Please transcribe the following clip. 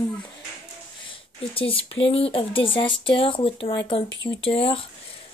It is plenty of disaster with my computer.